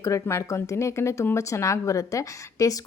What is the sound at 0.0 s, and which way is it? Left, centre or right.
A woman's voice, left.